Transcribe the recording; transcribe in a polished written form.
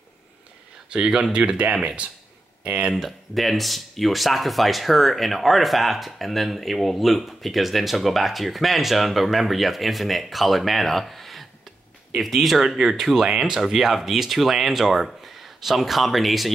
So you're going to do the damage. And then you'll sacrifice her and an artifact, and then it will loop, because then she'll go back to your command zone. But remember, you have infinite colored mana. If these are your two lands, or if you have these two lands, or some combination,